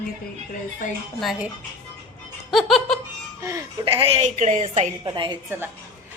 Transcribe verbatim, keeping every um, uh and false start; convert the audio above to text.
घेते. इकडे साईड पण आहे. कुठे आहे? इकडे साईड पण आहे. चला.